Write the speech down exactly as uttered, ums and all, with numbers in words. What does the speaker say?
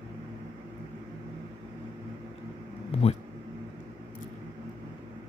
What?